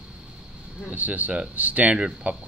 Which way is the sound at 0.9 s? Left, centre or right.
Right.